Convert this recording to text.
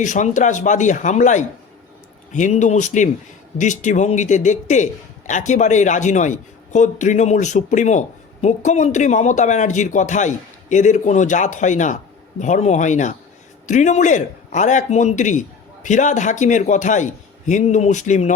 সন্ত্রাসবাদী হামলায় হিন্দু মুসলিম দৃষ্টিভঙ্গিতে দেখতে একেবারেই রাজি নয় খোদ তৃণমূল সুপ্রিমো মুখ্যমন্ত্রী মমতা ব্যানার্জির কথায় এদের কোনো জাত হয় না, ধর্ম হয় না। তৃণমূলের আর এক মন্ত্রী ফিরহাদ হাকিমের কথায় হিন্দু মুসলিম।